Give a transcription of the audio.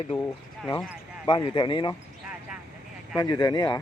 ดูเนาะบ้านอยู่แถวนี้เนาะ บ้านอยู่แถวนี้เหรอ?